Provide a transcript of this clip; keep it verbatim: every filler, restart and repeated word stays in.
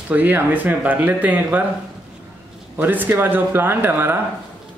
तो ये हम इसमें भर लेते हैं एक बार। और इसके बाद जो प्लांट है हमारा।